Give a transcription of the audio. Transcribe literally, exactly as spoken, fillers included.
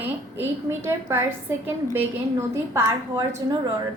Eight metre per second বেগে নদী পার হওয়ার জন্য রওনা।